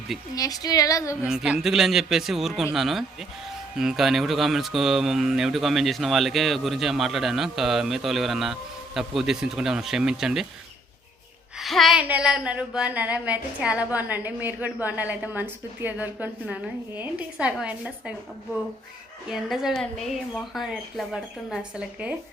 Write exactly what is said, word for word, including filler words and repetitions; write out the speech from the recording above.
Next వీడియోలో చూపిస్తా. ఇంకెందుకులే అని చెప్పేసి ఊరుకుంటున్నాను. ఇంకా negative comments negative comment చేసిన వాళ్ళకే గురించి మాట్లాడాను. ఇంకా మిగతా వాళ్ళు ఎవరన్నా తప్పుగా ఉద్దేశించుకుంటే ఏమన్నా క్షమించండి. హాయ్ అండి, ఎలా ఉన్నారు? బాగున్నారా? మేమైతే చాలా బాగున్నాండి. మీరు కూడా బాగుండాలైతే మనస్ఫూర్తిగా కోరుకుంటున్నాను. ఏంటి సగం ఎండ సగం, అబ్బో ఎండ చూడండి మొహం ఎట్లా పడుతుంది అసలుకి.